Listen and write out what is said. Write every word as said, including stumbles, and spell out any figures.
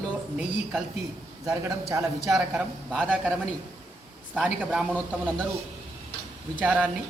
నెయ్యి కల్తీ జరగడం చాలా విచారకరం, బాధాకరమని స్థానిక బ్రాహ్మణోత్తములందరూ విచారాన్ని.